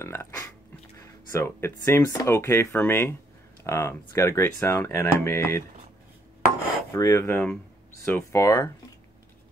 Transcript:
Than that. So it seems okay for me. It's got a great sound, and I made 3 of them so far.